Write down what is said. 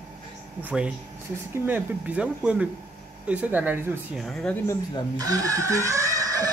Vous voyez, c'est ce qui met un peu bizarre. Vous pouvez me essayer d'analyser aussi. Hein. Regardez même la musique, écoutez.